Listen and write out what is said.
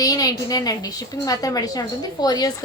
399 అండి. షిప్పింగ్ మాత్రం అడిషనల్ ఉంటుంది. 4 ఇయర్స్.